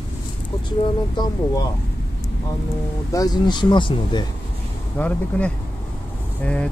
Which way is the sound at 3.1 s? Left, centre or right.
Centre.